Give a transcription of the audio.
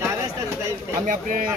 আমি আপনি।